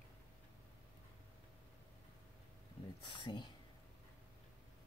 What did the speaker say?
Let's see.